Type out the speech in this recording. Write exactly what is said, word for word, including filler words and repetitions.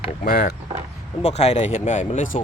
ปรกมาก มันบ่ใครได้เฮ็ดแม่มันเลยโซ